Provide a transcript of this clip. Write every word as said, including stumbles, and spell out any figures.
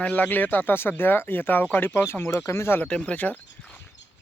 लागले आहेत. आता सध्या येता अवकाळी पावसामुळं कमी झालं टेम्परेचर.